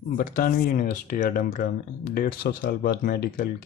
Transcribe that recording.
बरतानवी university Edinburgh में 150 साल बाद मेडिकल।